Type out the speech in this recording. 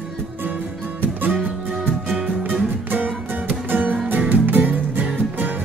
(no speech)